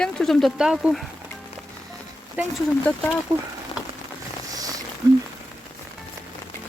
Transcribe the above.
땡초 좀 더 따고, 땡초 좀 더 따고.